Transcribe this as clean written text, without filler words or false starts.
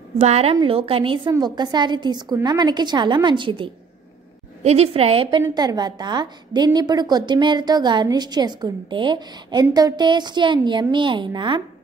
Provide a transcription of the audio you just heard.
వారంలో కనీసం ఒక్కసారి తీసుకున్నా మనకి చాలా మంచిది. ఇది ఫ్రై అయిపోయిన తర్వాత దీన్ని ఇప్పుడు కొత్తిమీరతో గార్నిష్ చేసుకుంటే ఎంతో టేస్టీ అండ్ యమ్మీ అయిన.